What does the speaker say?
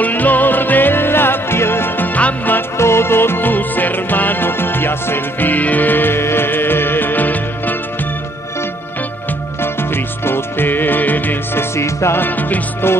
Color de la piel, ama a todos tus hermanos y haz el bien. Cristo te necesita, Cristo.